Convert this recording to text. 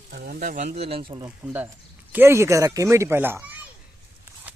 அதான்டா வந்தது இல்லைன்னு சொல்கிறேன் புண்டா. கேள்வி கேட்காதடா கெமிட்டி பயலா.